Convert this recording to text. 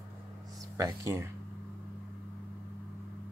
It's back in.